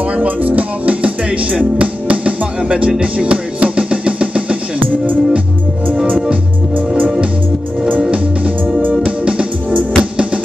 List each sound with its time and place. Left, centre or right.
0.1 s music: right
6.0 s music: right
9.2 s music: right